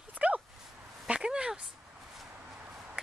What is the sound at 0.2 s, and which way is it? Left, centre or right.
Dog, right.